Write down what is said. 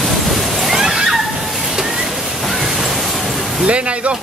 Lena, hay dos.